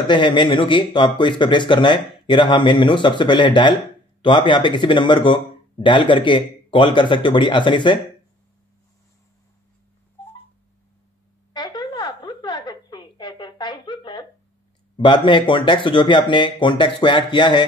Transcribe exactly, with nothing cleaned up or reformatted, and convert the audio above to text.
करते हैं main menu की, तो आपको इस पे प्रेस करना है। ये रहा मेन मेनू। सबसे पहले है डायल, तो आप यहाँ पे किसी भी नंबर को डायल करके कॉल कर सकते हो बड़ी आसानी से। એરટેલમાં આપનું સ્વાગત છે। Airtel five G plus. बाद में है कॉन्टैक्ट्स, जो भी आपने कॉन्टैक्ट्स को ऐड किया है।